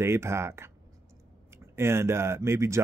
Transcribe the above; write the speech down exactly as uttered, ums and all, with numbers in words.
Day pack, and uh, maybe